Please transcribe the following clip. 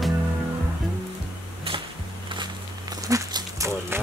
Hola.